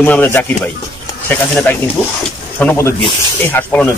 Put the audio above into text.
যেমন আমাদের জাকির ভাই, শেখ হাসিনা তাকে কিন্তু স্বর্ণপদক দিয়েছে এই হাঁস পালনের।